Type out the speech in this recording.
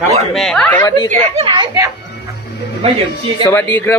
ครับคุณแม่ สวัสดีครับ ไม่ยืมชี้ สวัสดีครับ